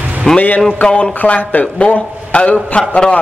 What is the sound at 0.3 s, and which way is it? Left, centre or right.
Speech, centre.